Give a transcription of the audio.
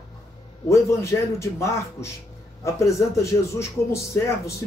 O Evangelho de Marcos apresenta Jesus como servo.